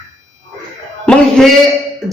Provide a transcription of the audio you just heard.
मग हे.